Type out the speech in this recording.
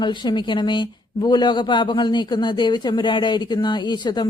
ക്ഷമിക്കണമേ. ഭൂലോക പാപങ്ങൾ നീക്കുന്ന ദൈവച്ചെമ്പുരാടായിരിക്കുന്ന ഈശോ.